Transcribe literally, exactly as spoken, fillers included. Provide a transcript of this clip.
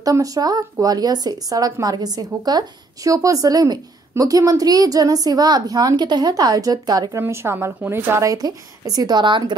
मिश्रा ग्वालियर से सड़क मार्ग से होकर श्योपुर जिले में मुख्यमंत्री जन सेवा अभियान के तहत आयोजित कार्यक्रम में शामिल होने जा रहे थे। इसी दौरान।